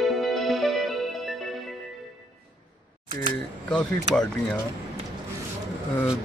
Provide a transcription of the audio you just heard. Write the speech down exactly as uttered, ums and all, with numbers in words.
कि काफ़ी पार्टियां।